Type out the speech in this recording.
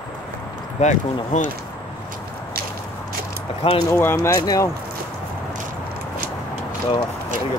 Back on the hunt. I kind of know where I'm at now, so I gotta get